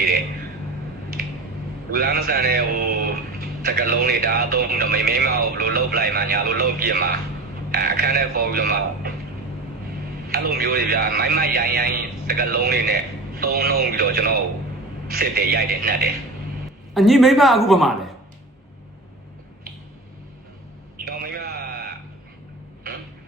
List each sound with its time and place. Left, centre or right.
1.2 s squish: right
1.9 s speech: right
10.2 s speech: right
16.9 s speech: centre
21.0 s a sound: right